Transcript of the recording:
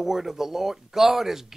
Word of the Lord. God has